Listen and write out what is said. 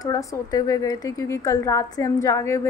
थोड़ा सोते हुए गए थे क्योंकि कल रात से हम जागे हुए।